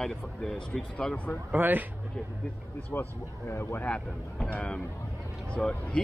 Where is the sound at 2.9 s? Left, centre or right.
Left.